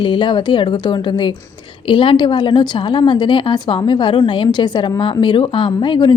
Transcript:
లీలావతి అడుగుతూ ఉంటుంది. ఇలాంటి వాళ్ళను చాలామందినే ఆ స్వామివారు నయం చేశారమ్మా, మీరు ఆ అమ్మాయి గురించి.